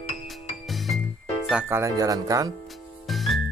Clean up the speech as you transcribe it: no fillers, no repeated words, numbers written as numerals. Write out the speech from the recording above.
Setelah kalian jalankan,